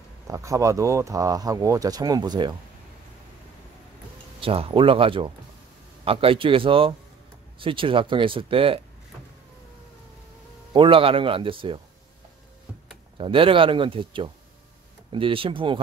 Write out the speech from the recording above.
다 카바도 다 하고, 자, 창문 보세요. 자, 올라가죠. 아까 이쪽에서 스위치를 작동했을 때 올라가는 건 안 됐어요. 자, 내려가는 건 됐죠. 근데 이제 신품을